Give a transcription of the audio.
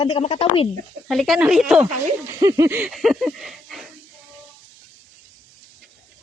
Hindi ka makatawid. Halika na rito.